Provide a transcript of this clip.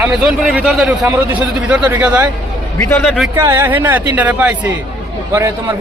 আমি জৌনপুরের ভিতর দিয়ে ঢুকছি, আমার উদ্দেশ্য যদি ভিতর দিয়ে ঢুকে যায়, ভিতর দিয়ে ঢুকা আয়া হে না তিনটারে পাইছি। পরে তোমার।